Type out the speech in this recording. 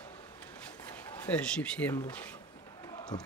فيها الجيب من.